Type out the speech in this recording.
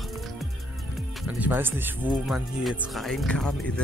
Und ich weiß nicht, wo man hier jetzt reinkam.